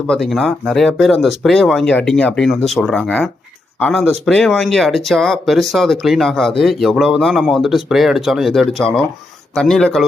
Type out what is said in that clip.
பார்த்தீங்கன்னா நிறைய பேர் அந்த ஸ்ப்ரே வாங்கி அடிங்க அப்படின்னு வந்து சொல்கிறாங்க. ஆனால் அந்த ஸ்ப்ரே வாங்கி அடித்தா பெருசாக அது க்ளீன் ஆகாது. எவ்வளவு தான் நம்ம வந்துட்டு ஸ்ப்ரே அடித்தாலும் எது அடித்தாலும் தண்ணியில் கழுவு.